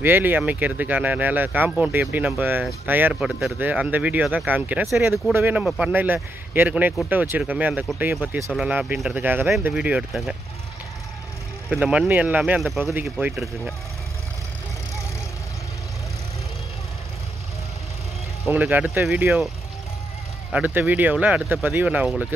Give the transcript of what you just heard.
வேலி அமைக்கிறதுக்கான நில காம்பவுண்டு எப்படி நம்ம தயார்படுத்துறது அந்த வீடியோ தான் காமிக்கிறேன். சரி, அது கூடவே நம்ம பண்ணையில் ஏற்கனவே குட்டை வச்சுருக்கோமே, அந்த குட்டையை பற்றி சொல்லலாம் அப்படின்றதுக்காக தான் இந்த வீடியோ எடுத்தேங்க. இப்போ இந்த மண் எல்லாமே அந்த பகுதிக்கு போயிட்டுருக்குங்க. உங்களுக்கு அடுத்த வீடியோவில் அடுத்த பதிவை நான் உங்களுக்கு